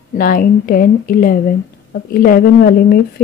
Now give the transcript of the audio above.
9, 10, 11। अब 11 वाले में फिर।